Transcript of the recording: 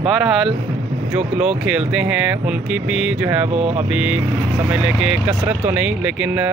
बहरहाल जो लोग खेलते हैं उनकी भी जो है वो अभी समझ लें कि कसरत तो नहीं, लेकिन।